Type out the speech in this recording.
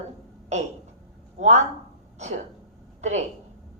8, 1, 2, 3.